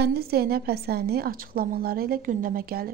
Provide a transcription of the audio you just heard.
Müğənni Zeynəb Həsəni açıqlamaları ilə gündəmə gəlib.